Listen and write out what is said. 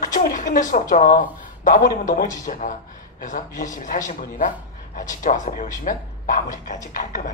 그치만 이렇게 끝낼 순 없잖아. 놔버리면 넘어지잖아. 그래서 USB 사신 분이나 직접 와서 배우시면 마무리까지 깔끔하게.